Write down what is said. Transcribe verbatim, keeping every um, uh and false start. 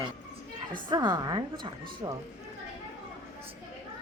잘했어. 아이고, 잘했어.